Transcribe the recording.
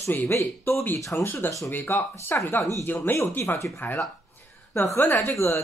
水位都比城市的水位高，下水道你已经没有地方去排了。那河南这个。